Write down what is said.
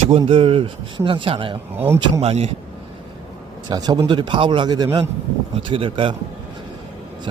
직원들 심상치 않아요. 엄청 많이. 자, 저분들이 파업을 하게 되면 어떻게 될까요? 자,